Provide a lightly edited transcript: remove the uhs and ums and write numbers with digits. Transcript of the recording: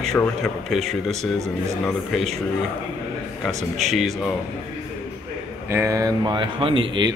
Not sure what type of pastry this is, and there's another pastry. Got some cheese. Oh. And my honey ate